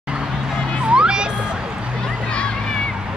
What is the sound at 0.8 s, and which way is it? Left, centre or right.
Music, right.